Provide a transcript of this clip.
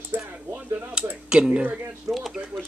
Get in there.